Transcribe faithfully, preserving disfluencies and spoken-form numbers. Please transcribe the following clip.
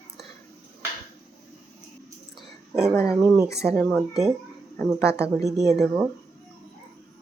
এবার আমি মিক্সারের মধ্যে আমি পাতাগুলি দিয়ে দেব।